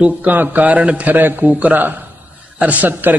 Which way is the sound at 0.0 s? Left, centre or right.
Right.